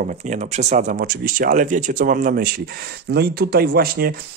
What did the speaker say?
Nie no, przesadzam oczywiście, ale wiecie, co mam na myśli. No i tutaj właśnie.